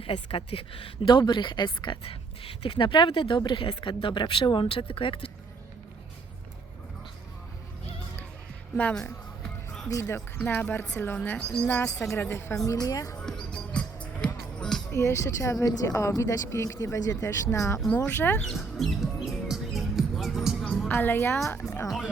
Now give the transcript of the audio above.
Eskat, tych dobrych eskat. Tych naprawdę dobrych eskat. Dobra, przełączę, tylko jak to. Mamy widok na Barcelonę, na Sagradę Familię. I jeszcze trzeba będzie, o, widać pięknie będzie też na morze. Ale ja, o,